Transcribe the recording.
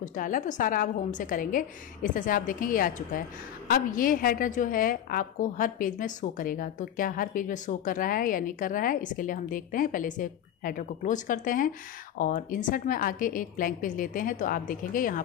कुछ डाला तो सारा आप होम से करेंगे। इस तरह से आप देखेंगे ये आ चुका है। अब ये हेडर जो है आपको हर पेज में शो करेगा, तो क्या हर पेज में शो कर रहा है या नहीं कर रहा है, इसके लिए हम देखते हैं। पहले इसे हेडर को क्लोज करते हैं और इंसर्ट में आके एक ब्लैंक पेज लेते हैं। तो आप देखेंगे यहाँ।